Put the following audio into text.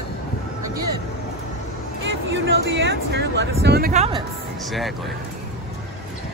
Again, if you know the answer, let us know in the comments. Exactly.